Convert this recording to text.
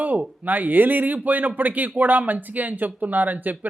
నా ఏలు ఇరిగిపోయినప్పటికీ కూడా మంచిగా అని చెప్తున్నారని చెప్పి.